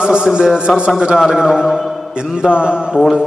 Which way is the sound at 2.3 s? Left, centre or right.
Centre.